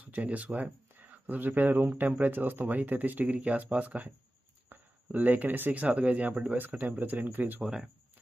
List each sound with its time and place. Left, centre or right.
0.0 s speech: right